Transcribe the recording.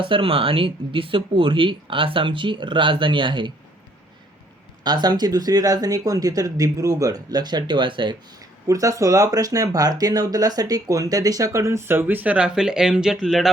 शर्मा आणि दिसपूर ही आसामची राजधानी आहे. आसामची दुसरी राजधानी कोणती? तर दिब्रुगड, लक्षात ठेवायचं आहे. पुढचा 16वा प्रश्न आहे, भारतीय नौदलासाठी कोणत्या देशाकडून 26 राफेल एम जेट लढाऊ